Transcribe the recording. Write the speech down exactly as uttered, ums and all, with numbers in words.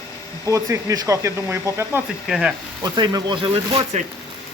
По цих мішках, я думаю, по п'ятнадцять кілограмів. Оцей ми важили двадцять.